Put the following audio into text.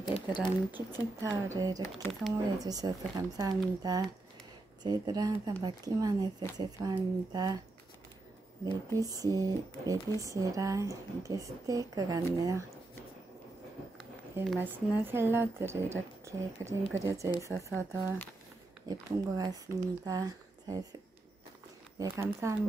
애들은 키친타올을 이렇게 선물해 주셔서 감사합니다. 저희들은 항상 받기만 해서 죄송합니다. Radish랑 이게 스테이크 같네요. 네, 맛있는 샐러드를 이렇게 그림 그려져 있어서 더 예쁜 것 같습니다. 네, 감사합니다.